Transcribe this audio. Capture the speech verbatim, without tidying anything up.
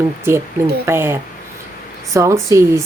หนึ่งเจ็ด หนึ่งแปด สองสี่